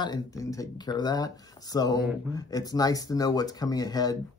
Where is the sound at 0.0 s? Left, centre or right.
Centre.